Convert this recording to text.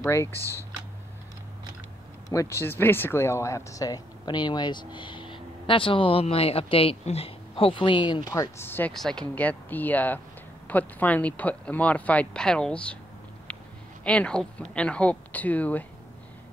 Brakes, which is basically all I have to say. But anyways, that's all of my update. Hopefully in part 6 I can get the finally put the modified pedals, and hope to.